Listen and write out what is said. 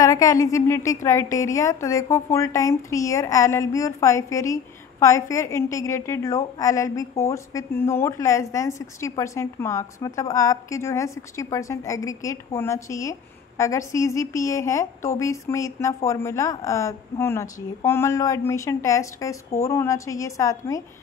तरह का eligibility criteria, तो देखो full time 3 year LLB और 5 year integrated law LLB course with not less than 60% marks, मतलब आपके जो है 60% एग्रीगेट होना चाहिए। अगर CGPA है तो भी इसमें इतना फॉर्मूला होना चाहिए। Common law admission test का स्कोर होना चाहिए साथ में।